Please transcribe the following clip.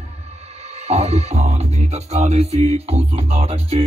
ఆడు కాలు మీద కాలేసి కూసున్నాడంటే.